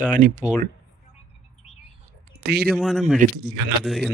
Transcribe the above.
താനിപ്പോൾ തീരുമാനമെടുത്തിരിക്കുന്നത്.